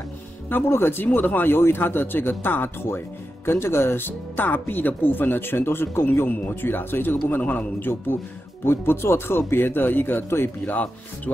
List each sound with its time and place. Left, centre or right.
0.5 s speech: left
8.6 s speech: left
10.6 s speech: left